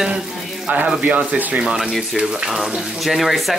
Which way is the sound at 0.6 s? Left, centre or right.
Right.